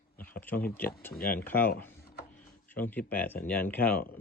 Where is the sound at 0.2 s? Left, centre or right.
Centre.